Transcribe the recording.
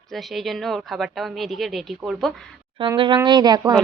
তো সেই জন্য ওর খাবারটাও আমি এদিকে রেডি করব। সঙ্গে সঙ্গেই দেখো।